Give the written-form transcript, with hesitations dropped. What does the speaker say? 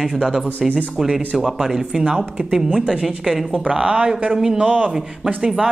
Ajudado a vocês a escolherem seu aparelho final, porque tem muita gente querendo comprar. Ah, eu quero o Mi 9, mas tem vários.